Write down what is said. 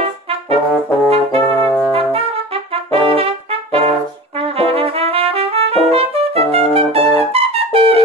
(no speech)